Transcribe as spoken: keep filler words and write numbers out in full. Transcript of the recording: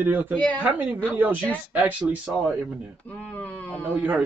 Videos, 'cause Yeah, how many videos you actually saw Eminem? Mm. I know you heard.